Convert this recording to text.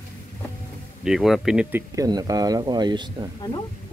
Di ko na pinitik yan. Nakala ko ayos na. Ano?